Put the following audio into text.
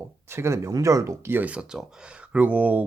최근에 명절도 끼어 있었죠. 그리고.